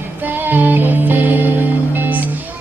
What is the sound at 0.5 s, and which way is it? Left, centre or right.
Music, right.